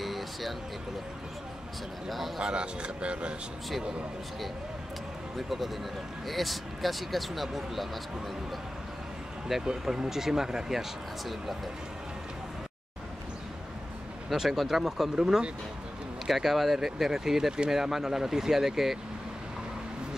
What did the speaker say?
Sean ecológicos. Sean a gas Mamparas y GPRS. Sí, bueno, pero es que muy poco dinero. Es casi casi una burla más que una ayuda. De acuerdo, pues muchísimas gracias. Ha sido un placer. Nos encontramos con Bruno, que acaba de recibir de primera mano la noticia de que